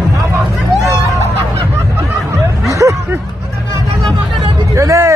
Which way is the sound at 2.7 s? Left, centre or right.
Right.